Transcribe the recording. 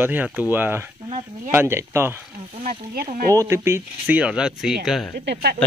Có thể là tụ ban dạy to. Ô, tôi bị xí rồi ra xí cơ.